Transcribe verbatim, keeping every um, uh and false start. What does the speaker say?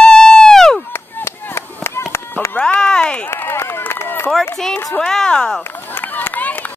All right. fourteen twelve.